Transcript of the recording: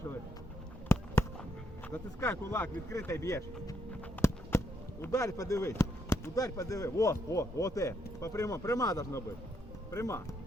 Затискай кулак, відкритий б'єш. Ударь, подивись. Ударь, подивись. О, те. По прямо. Пряма должна бути. Пряма.